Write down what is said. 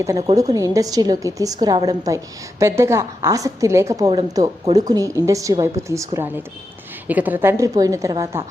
తన కొడుకుని ఇండస్ట్రీలోకి తీసుకురావడంపై పెద్దగా ఆసక్తి లేకపోవడంతో కొడుకుని ఇండస్ట్రీ వైపు తీసుకురాలేదు. ఇక తన తండ్రి పోయిన తర్వాత